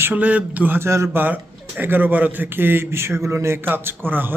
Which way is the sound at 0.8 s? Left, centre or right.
Right.